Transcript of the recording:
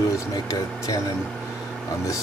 Is make a tenon on this.